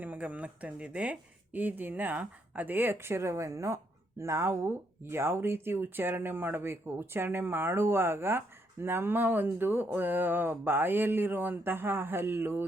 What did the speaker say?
ನಿಮ್ಮ ಗಮನಕ್ಕೆ ತಂದಿದೆ. ಈ ದಿನ ಅದೇ ಅಕ್ಷರವನ್ನು ನಾವು ಯಾವ ರೀತಿ ಉಚ್ಚಾರಣೆ ಮಾಡಬೇಕು, ಉಚ್ಚಾರಣೆ ಮಾಡುವಾಗ ನಮ್ಮ ಒಂದು ಬಾಯಲ್ಲಿರುವಂತಹ ಹಲ್ಲು.